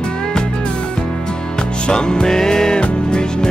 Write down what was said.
Some memories.